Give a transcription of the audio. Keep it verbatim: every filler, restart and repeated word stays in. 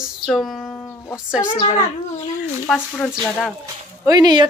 गोसोम असाइस नुखादों। पासपुरनसो लादां। ओइ नै।